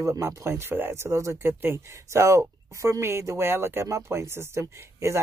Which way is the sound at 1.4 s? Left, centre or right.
Right.